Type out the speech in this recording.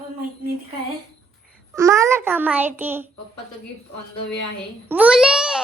माहित नाही ते काय आहे. मला का माहिती? पप्पाचं gift on the way आहे. बुले.